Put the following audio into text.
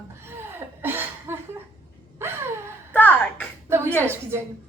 Tak! To był ciężki dzień.